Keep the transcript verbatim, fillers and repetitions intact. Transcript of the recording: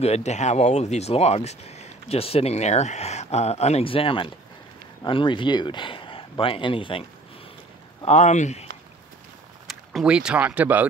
Good to have all of these logs just sitting there, uh, unexamined, unreviewed by anything. Um, we talked about